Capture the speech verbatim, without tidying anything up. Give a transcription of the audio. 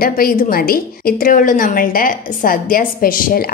അപ്പോൾ ഇത് മതി. ഇത്രയേ ഉള്ളൂ നമ്മളുടെ സദ്യ സ്പെഷ്യൽ.